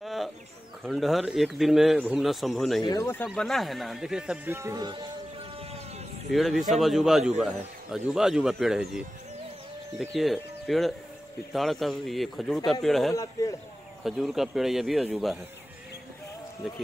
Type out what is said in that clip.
खंडहर एक दिन में घूमना संभव नहीं है। वो सब बना है ना, देखिए सब बिक्री। पेड़ भी सब अजूबा अजूबा है, अजूबा अजूबा पेड़ है जी। देखिए पेड़ ताड़ का, ये खजूर का पेड़ है, खजूर का पेड़ ये भी अजूबा है। देखिए।